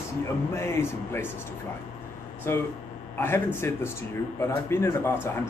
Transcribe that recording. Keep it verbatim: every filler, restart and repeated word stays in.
See amazing places to fly. So I haven't said this to you, but I've been in about a hundred.